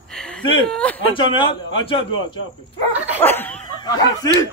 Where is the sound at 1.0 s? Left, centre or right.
Centre.